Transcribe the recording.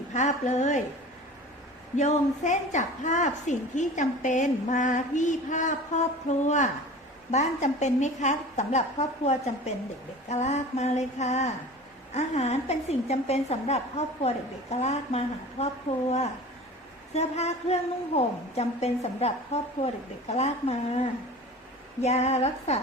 ภาพเลย โยงเส้นจากภาพสิ่งที่จำเป็นมาที่ภาพครอบครัว บ้านจำเป็นไหมคะสำหรับครอบครัวจำเป็นเด็กๆก็ลากมาเลยค่ะ อาหารเป็นสิ่งจำเป็นสำหรับครอบครัวเด็กๆก็ลากมาหาครอบครัว เสื้อผ้าเครื่องนุ่งห่มจำเป็นสำหรับครอบครัวเด็กๆก็ลากมา ยารักษา